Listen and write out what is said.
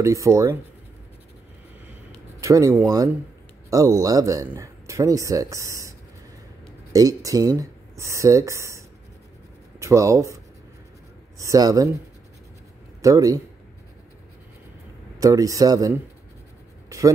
34, 21, 11, 26, 18, 6, 12, 7, 30, 37,